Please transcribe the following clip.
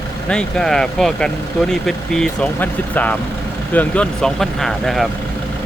ในก็พ้อกันตัวนี้เป็นปี 2013 เครื่องยนต์ 2005 นะครับ